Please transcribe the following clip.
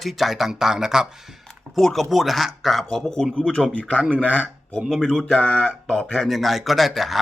ใช้จ่ายต่างๆนะครับ พูดก็พูดนะฮะกราบขอบพระคุณคุณผู้ชมอีกครั้งหนึ่งนะฮะผมก็ไม่รู้จะตอบแทนยังไง ก็ได้แต่หา